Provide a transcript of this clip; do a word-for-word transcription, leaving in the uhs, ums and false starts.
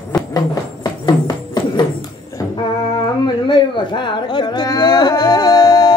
मन में वसार करे।